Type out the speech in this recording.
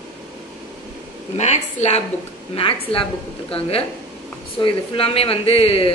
Maths lab book கொடுத்துருக்காங்க. So இது ஃபுல்லாமே வந்து.